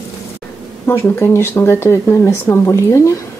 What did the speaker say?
Можно, конечно, готовить на мясном бульоне.